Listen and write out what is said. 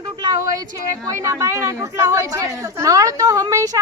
તૂટલા હોય છે, કોઈના બાયણા તૂટલા હોય છે. નળ તો હંમેશા.